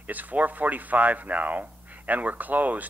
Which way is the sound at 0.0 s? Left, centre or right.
Right.